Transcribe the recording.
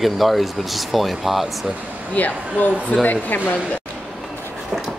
Those, but it's just falling apart, so. Yeah, well, for that camera.